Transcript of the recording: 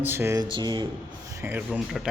সে জি রুমটা।